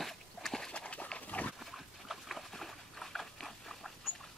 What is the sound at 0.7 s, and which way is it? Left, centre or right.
Dog, left.